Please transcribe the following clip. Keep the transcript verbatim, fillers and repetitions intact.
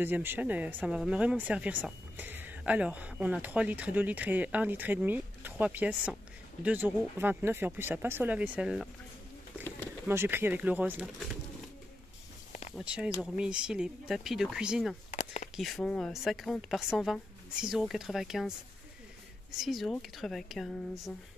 Deuxième chaîne, ça va vraiment servir ça. Alors, on a trois litres, deux litres et un litre et demi, trois pièces, deux euros vingt-neuf et en plus ça passe au lave-vaisselle. Moi j'ai pris avec le rose là. Oh, tiens, ils ont remis ici les tapis de cuisine qui font cinquante par cent vingt, six euros quatre-vingt-quinze. six euros quatre-vingt-quinze.